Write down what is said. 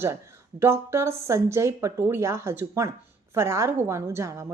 Doctor Sanjay Patodia હજુ પણ ફરાર હોવાનું જાણવા મળ્યું.